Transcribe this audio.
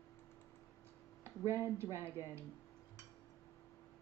Red dragon.